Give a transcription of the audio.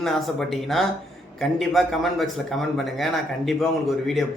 ஆசைப்பட்டீங்கன்னா கண்டிப்பாக கமெண்ட் பாக்ஸில் கமெண்ட் பண்ணுங்கள். நான் கண்டிப்பாக உங்களுக்கு ஒரு வீடியோ.